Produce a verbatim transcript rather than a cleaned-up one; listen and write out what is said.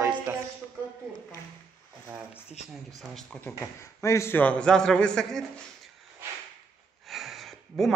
Штукатурка. Да, эластичная гипсовая штукатурка. Ну и все. Завтра высохнет. Бумага.